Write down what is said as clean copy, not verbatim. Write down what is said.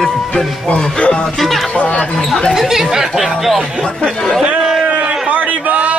Hey, party bus!